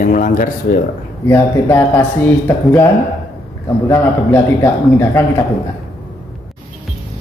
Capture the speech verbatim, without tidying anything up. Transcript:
Yang melanggar seperti Pak? Ya, kita kasih teguran, kemudian apabila tidak mengindahkan kita bongkar.